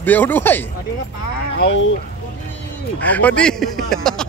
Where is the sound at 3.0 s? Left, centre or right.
Centre.